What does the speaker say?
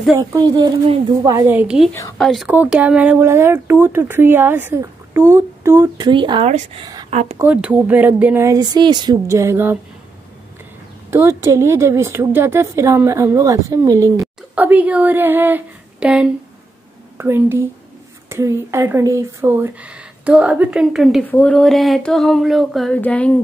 कुछ देर में धूप आ जाएगी। और इसको क्या मैंने बोला था 2 to 3 hours, 2 to 3 hours आपको धूप में रख देना है, जिससे ये सूख जाएगा। तो चलिए जब ये सूख जाता है फिर हम लोग आपसे मिलेंगे। तो अभी क्या हो रहा है 10:23 24, तो अभी 10:24 हो रहे हैं। तो हम लोग जाएंगे।